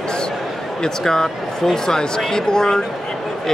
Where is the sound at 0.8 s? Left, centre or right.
Centre.